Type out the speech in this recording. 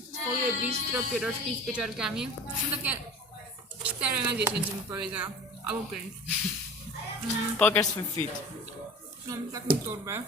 Twoje bistro pierożki z pieczarkami są takie 4 na 10, bym powiedziała. Albo 5. Pokaż swój fit. Mam taką torbę.